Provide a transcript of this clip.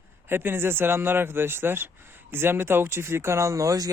Hepinize selamlar arkadaşlar. Gizemli Tavuk Çiftliği kanalına hoş